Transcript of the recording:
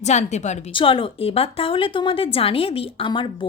জানতে পারবে। চলো এবার তাহলে তোমাদের জানিয়ে দিই আমার।